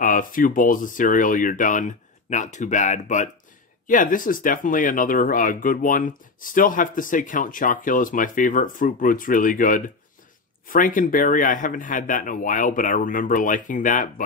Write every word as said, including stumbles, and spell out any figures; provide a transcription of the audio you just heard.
A few bowls of cereal, you're done. Not too bad, but yeah, this is definitely another uh, good one. Still have to say Count Chocula is my favorite. Fruit Brute's really good. Frankenberry, I haven't had that in a while, but I remember liking that. But